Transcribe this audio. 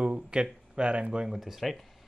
Get where I'm going with this, right?